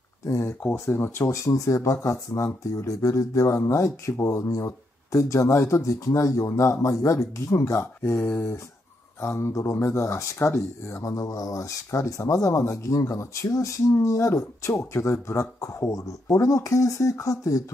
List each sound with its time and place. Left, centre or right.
0.2 s speech: left
8.2 s speech: left
9.2 s speech: left